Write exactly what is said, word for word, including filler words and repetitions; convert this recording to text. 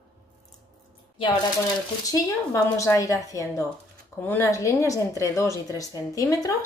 Y ahora con el cuchillo vamos a ir haciendo como unas líneas entre dos y tres centímetros.